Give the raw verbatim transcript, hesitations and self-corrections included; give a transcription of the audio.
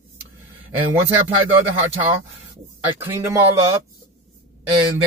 And once I applied the other hot towel, I cleaned them all up, and then.